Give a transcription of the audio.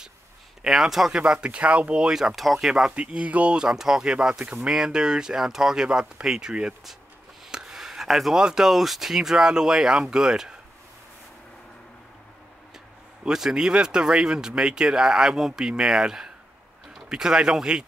And I'm talking about the Cowboys, I'm talking about the Eagles, I'm talking about the Commanders, and I'm talking about the Patriots. As long as those teams are out of the way, I'm good. Listen, even if the Ravens make it, I won't be mad. Because I don't hate